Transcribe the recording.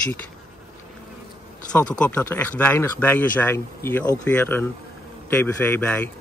Ziek. Het valt ook op dat er echt weinig bijen zijn. Hier ook weer een DBV bij.